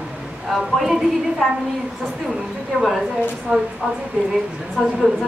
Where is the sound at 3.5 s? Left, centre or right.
Right.